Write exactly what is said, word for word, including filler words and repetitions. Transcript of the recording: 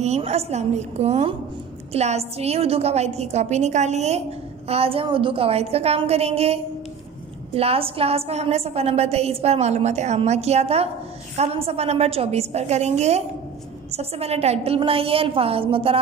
अस्सलाम वालेकुम। Class three Urdu कवायद की कॉपी निकालिए। आज हम उर्दू कवायद का काम करेंगे। लास्ट क्लास में हमने सफ़ा नंबर तेईस पर मालूमात आम्मा किया था। अब हम सफ़ा नंबर चौबीस पर करेंगे। सबसे पहले टाइटल बनाइए, अल्फाज।